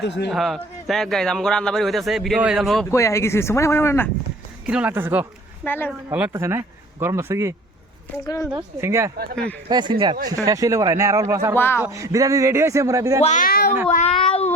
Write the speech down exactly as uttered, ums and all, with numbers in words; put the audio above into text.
হ্যাঁ, যাই হোক গাইস, আমার রান্না বাড়ি হইতাছে বিরিয়ানি। কই অল্প কই আই গেছি, মানে মানে মানে না কিরকম লাগতেছে গো? ভালো। ভালো লাগতেছে না? গরম লাগছে কি? গরম দোষ। সিঙ্গার, এই সিঙ্গার শেষ হইলে পড়ায় না আর অল্প আছে, আর অল্প। বিরিয়ানি রেডি হয়েছে, মোরা বিরিয়ানি। Wow wow.